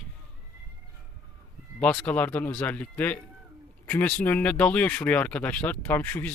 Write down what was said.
Baskalardan özellikle kümesin önüne dalıyor şuraya arkadaşlar. Tam şu.